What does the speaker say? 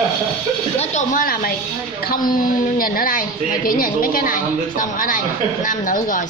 Nói chung á là mày không nhìn ở đây, mày chỉ nhìn mấy cái này, xong ở đây nam nữ rồi.